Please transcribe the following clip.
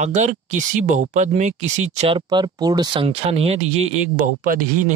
अगर किसी बहुपद में किसी चर पर पूर्ण संख्या नहीं है तो ये एक बहुपद ही नहीं।